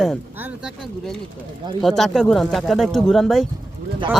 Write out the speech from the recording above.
হ্যাঁ, চাক্কা ঘুরান, চাক্কাটা একটু ঘুরান ভাই।